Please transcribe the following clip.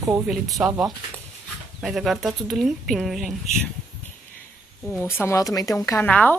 Couve ali de sua avó. Mas agora tá tudo limpinho, gente. O Samuel também tem um canal.